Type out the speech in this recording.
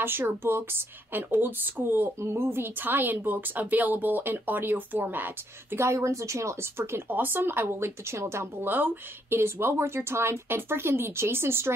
Slasher books and old school movie tie-in books available in audio format. The guy who runs the channel is freaking awesome. I will link the channel down below. It is well worth your time. And freaking the Jason